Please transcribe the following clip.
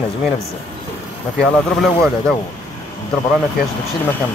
زوينة بزاف، ما فيها لا ضرب لا والو. هذا هو الضرب، راه ما فيهاش داكشي اللي ما كان.